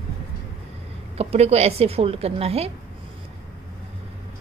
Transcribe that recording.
कपड़े को ऐसे फोल्ड करना है।